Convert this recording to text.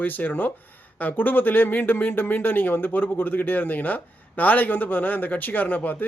போய் சேரணும். குடும்பத்திலேயே மீண்டும் மீண்டும் மீண்டும் நீங்கள் வந்து பொறுப்பு கொடுத்துக்கிட்டே இருந்தீங்கன்னா நாளைக்கு வந்து பார்த்தீங்கன்னா இந்த கட்சிக்காரனை பார்த்து.